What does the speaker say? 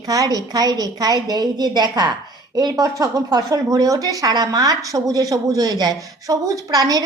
রেখায় রেখায় দেয় যে দেখা। এরপর সকল ফসল ভরে ওঠে, সারা মাঠ সবুজে সবুজ হয়ে যায়, সবুজ প্রাণের।